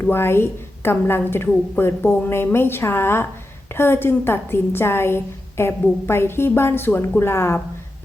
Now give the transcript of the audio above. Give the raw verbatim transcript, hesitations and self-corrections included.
ไว้กำลังจะถูกเปิดโปงในไม่ช้า เธอจึงตัดสินใจแอบบุกไปที่บ้านสวนกุหลาบ